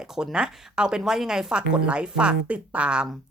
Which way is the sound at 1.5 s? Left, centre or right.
Right.